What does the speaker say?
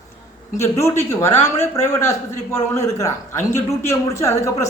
இங்கே டியூட்டிக்கு வராமலே ப்ரைவேட் ஆஸ்பத்திரி போகிறவனும் இருக்கிறான். அங்கே டியூட்டியை முடித்து அதுக்கப்புறம்.